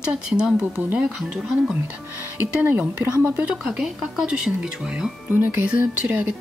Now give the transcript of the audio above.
진짜 진한 부분을 강조를 하는 겁니다. 이때는 연필을 한번 뾰족하게 깎아주시는 게 좋아요. 눈을 개슴츠레하게.